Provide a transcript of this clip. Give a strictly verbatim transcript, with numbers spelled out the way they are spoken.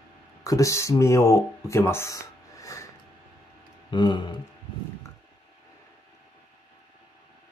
苦しみを受けます。うん。